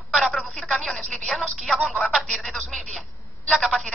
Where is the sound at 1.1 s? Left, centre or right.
Left.